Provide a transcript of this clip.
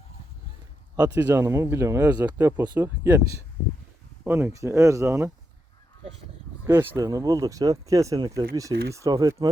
Hatice Hanım'ın biliyorsun erzak deposu geniş. Onun için erzağını kışlığını buldukça kesinlikle bir şeyi israf etmez.